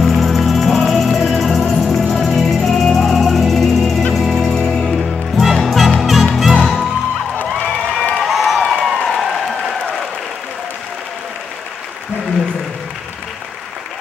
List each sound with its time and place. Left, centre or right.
0.0 s music: centre
7.5 s cheering: left
8.2 s a sound: centre